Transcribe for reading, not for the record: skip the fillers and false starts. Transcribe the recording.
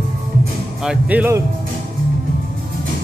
Alright, hello.